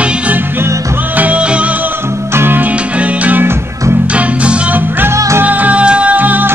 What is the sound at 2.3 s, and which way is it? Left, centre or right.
Music, right.